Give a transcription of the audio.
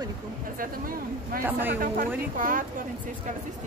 Único? Elas é tamanho único. Mas tamanho único. 44, 46 que elas.